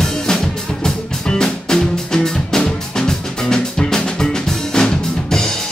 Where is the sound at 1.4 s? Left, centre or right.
Centre.